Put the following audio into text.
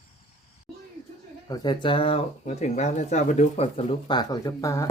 โอเคเจ้า มาเถิงบ้านแล้วเจ้า มาดูผลสรุปป๋าของเจ้าป้า